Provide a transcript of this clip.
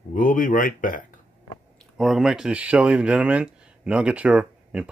We'll be right back. Welcome back to the show, ladies and gentlemen. Now get your